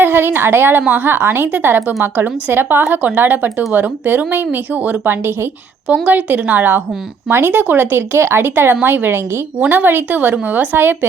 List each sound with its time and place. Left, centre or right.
0.0 s speech: right
6.1 s speech: right
9.6 s speech: right
10.8 s speech: right